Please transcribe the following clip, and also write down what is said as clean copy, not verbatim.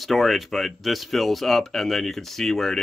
Storage, but this fills up and then you can see where it